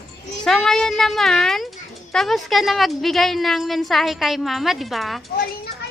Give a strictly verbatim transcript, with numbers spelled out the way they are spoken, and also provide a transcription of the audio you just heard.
So ngayon naman, tapos ka na magbigay ng mensahe kay Mama, di ba?